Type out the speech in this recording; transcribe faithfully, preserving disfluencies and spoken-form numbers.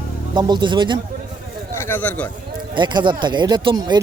দাম বলতেছে ভাইজান? এক হাজার কয়। এক হাজার টাকা। এটা তো।